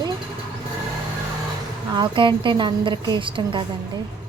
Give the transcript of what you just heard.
ఆవకాయ అంటే అందరికీ ఇష్టం కదండి.